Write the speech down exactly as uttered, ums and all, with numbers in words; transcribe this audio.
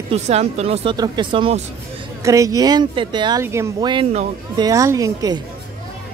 Espíritu Santo, nosotros que somos creyentes de alguien bueno, de alguien que,